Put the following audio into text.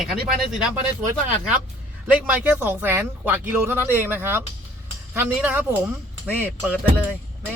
คันนี้ภายในสีดำภายในสวยสะอาดครับ เลขไมล์แค่200,000กว่ากิโลเท่านั้นเองนะครับ คันนี้นะครับผมนี่เปิดได้เลย